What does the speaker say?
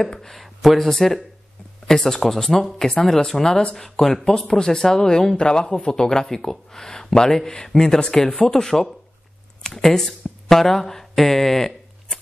Puedes hacer estas cosas, ¿no? Que están relacionadas con el postprocesado de un trabajo fotográfico, ¿vale? Mientras que el Photoshop es para